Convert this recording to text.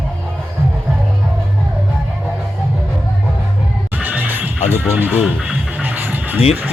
அதுபோன்று நேர்த்தி.